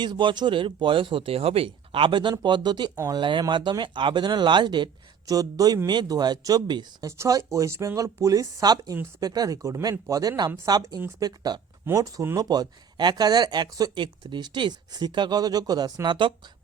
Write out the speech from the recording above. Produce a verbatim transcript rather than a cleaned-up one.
বছরের বয়স হতে হবে। আবেদন পদ্ধতি অনলাইনের মাধ্যমে। আবেদনের লাস্ট ডেট চোদ্দোই মে দু হাজার চব্বিশ। ছয় West Bengal Police Sub Inspector Recruitment। পদের নাম সাব ইন্সপেক্টর। মোট শূন্য পদ এক হাজার একশো একত্রিশটি। শিক্ষাগত যোগ্যতা স্নাতক।